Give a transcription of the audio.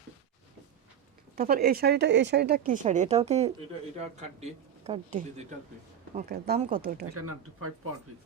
তারপর এই শাড়িটা কি শাড়ি? এটাও কি? এটা কাড্ডি। কাড্ডি। Digital print. ওকে, দাম কত এটা? এটা 95 পার পিস।